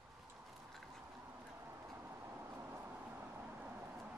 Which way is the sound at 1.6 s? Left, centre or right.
Right.